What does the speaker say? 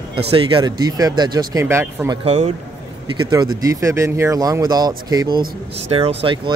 Let's say you got a defib that just came back from a code. You could throw the defib in here along with all its cables, Stericycle